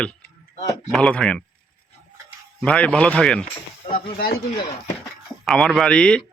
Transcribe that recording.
ভালো থাকেন ভাই, ভালো থাকেন। আপনার বাড়ি কোন জায়গা? আমার বাড়ি।